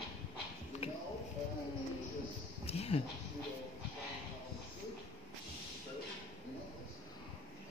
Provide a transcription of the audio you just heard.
Yeah.